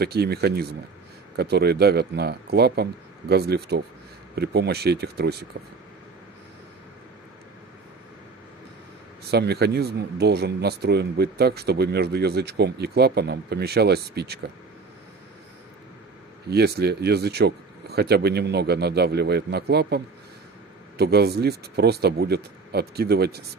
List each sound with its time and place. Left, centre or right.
0.0 s speech: right
9.3 s speech: right
16.4 s speech: right
21.0 s speech: right